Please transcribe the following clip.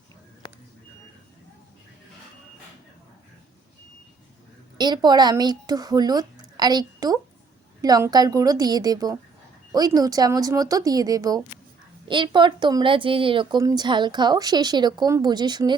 এরপর আমি একটু হলুদ আর একটু লঙ্কার গুঁড়ো দিয়ে দেব, ওই 2 চামচ মতো দিয়ে দেব। এরপর তোমরা যে যেরকম ঝাল খাও সে সেরকম বুঝে শুনে।